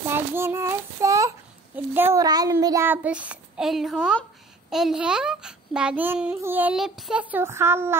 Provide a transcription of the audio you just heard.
بعدين هسه تدور على الملابس إلها. بعدين هي لبست وخلصت.